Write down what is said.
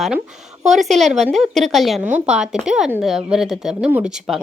ஒரு சிலர் வந்து திருக்கல்யாணமும் பார்த்துட்டு அந்த விரதத்தை வந்து முடிச்சுப்பாங்க.